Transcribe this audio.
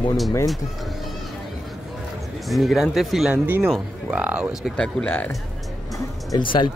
Monumento. Migrante filandino. Wow, espectacular. El salto.